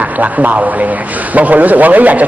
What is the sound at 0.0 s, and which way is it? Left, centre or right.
A man's voice, right.